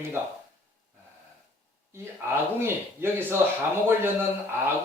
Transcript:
이 아궁이, 여기서 하목을 엮는.